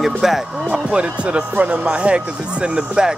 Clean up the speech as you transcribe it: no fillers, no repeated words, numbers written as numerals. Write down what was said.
It back. I put it to the front of my head cause it's in the back.